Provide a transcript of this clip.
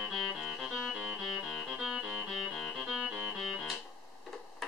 (no speech)